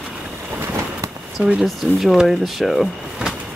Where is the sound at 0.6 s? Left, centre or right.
Right.